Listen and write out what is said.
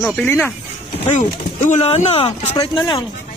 Ano, pili na. Ay, wala na. Sprite na lang.